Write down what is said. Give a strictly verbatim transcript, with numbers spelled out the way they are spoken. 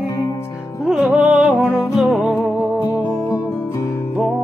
Lord of Lords.